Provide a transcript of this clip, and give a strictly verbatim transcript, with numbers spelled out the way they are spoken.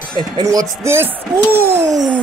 And, and what's this? Ooh!